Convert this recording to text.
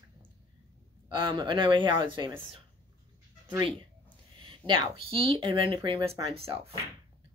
Another way how he's famous. 3. Now, he invented the printing press by himself.